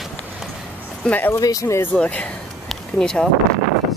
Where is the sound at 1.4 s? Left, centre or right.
Left.